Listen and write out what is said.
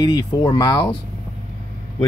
84 miles, which